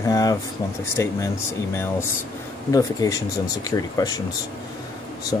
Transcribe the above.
Have monthly statements, emails, notifications, and security questions. So.